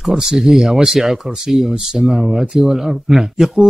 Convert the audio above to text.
كرسي فيها، وسع كرسيه السماوات والأرض. نعم. يقول.